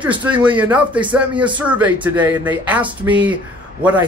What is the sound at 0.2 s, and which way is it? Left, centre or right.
Speech, centre.